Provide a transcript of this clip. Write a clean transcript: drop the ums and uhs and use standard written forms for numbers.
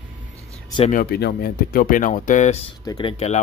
Esa es mi opinión, mi gente. ¿Qué opinan ustedes? ¿Ustedes creen que el